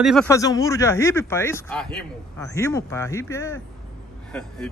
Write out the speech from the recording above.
Ali vai fazer um muro de arribe, pai, é isso? Arrimo. Arrimo, pai? Arribe é...